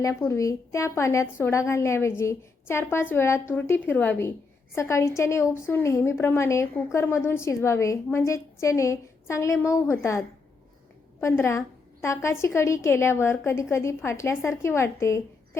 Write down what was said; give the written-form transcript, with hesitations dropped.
घालण्यापूर्वी त्या पाण्यात सोडा घालण्याऐवजी 4-5 वेळा तुरटी फिरवावी. सकाळी चणे उपसून नेहमीप्रमाणे कुकरमधून शिजवावे, म्हणजे चणे चांगले मऊ होतात. 15. ताकाची कढी केल्यावर कधीकधी फाटल्यासारखी वाटते.